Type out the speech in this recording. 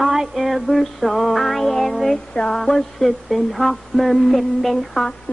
I ever saw. I ever saw was Sippin' Hoffman. Sippin' Hoffman.